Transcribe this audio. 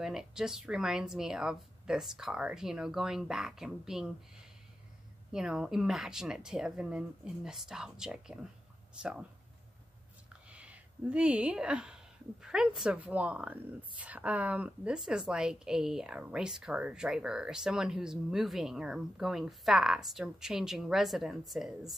And it just reminds me of this card, you know, going back and being, you know, imaginative and nostalgic. And so the Prince of Wands. This is like a race car driver, someone who's moving or going fast or changing residences.